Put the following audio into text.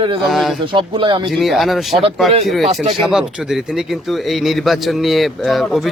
সবগুলাই আমি যিনি আনারসের প্রার্থী রয়েছেন শাবাব চৌধুরী, তিনি কিন্তু এই নির্বাচন নিয়ে অভিযোগ।